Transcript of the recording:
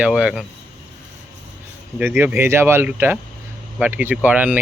যাবো এখন, যদিও ভেজা বালুটা, বাট কিছু করার নেই।